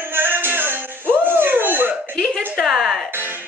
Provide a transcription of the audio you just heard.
Ooh, he hit that.